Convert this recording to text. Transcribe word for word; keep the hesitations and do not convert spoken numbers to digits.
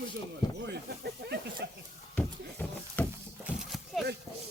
പിടിച്ചൊന്നുമല്ല, പോയി.